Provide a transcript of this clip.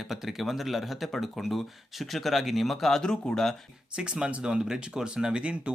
ಪತ್ರಿಕೆ ಒಂದರಲ್ಲಿ ಅರ್ಹತೆ ಪಡ್ಕೊಂಡು ಶಿಕ್ಷಕರಾಗಿ ನೇಮಕ ಆದರೂ ಕೂಡ 6 ಮಂತ್ಸ್ದ ಒಂದು ಬ್ರಿಡ್ಜ್ ಕೋರ್ಸನ್ನು ವಿದಿನ್ 2.